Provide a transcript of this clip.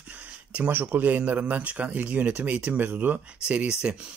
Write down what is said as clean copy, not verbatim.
Timaş Okul Yayınlarından çıkan İlgi Yönetimi Eğitim Metodu serisi.